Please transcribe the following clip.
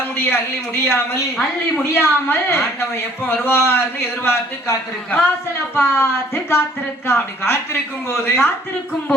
அள்ளி முடியாமல் அள்ளி முடியாமல் ஆண்டவன் எப்ப வருவார்னு எதிர்பார்த்து காத்திருக்கா. வாசல பார்த்து காத்திருக்கா. அப்படி காத்திருக்கும் போது.